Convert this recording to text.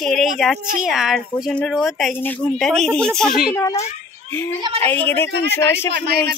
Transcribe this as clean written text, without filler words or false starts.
সেরেই যাচ্ছি, আর প্রচন্ড রোদ, তাই জন্য ঘুমটা দিয়ে দিয়েছি। আর এদিকে দেখুন সর্ষে ফুল হয়েছে।